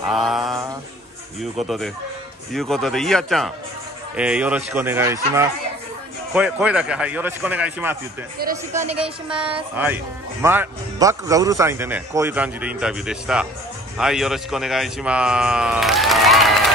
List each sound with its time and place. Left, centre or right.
0.0 s mantra: centre
2.5 s speech: centre
8.4 s speech: right
9.0 s speech: centre